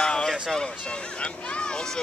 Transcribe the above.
Okay, start over, start over. I'm also.